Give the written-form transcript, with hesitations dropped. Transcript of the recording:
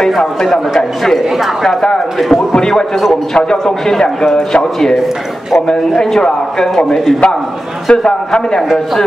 非常非常的感谢。那当然也不例外，就是我们侨教中心两个小姐，我们 Angela 跟我们 Yvonne，事实上他们两个是。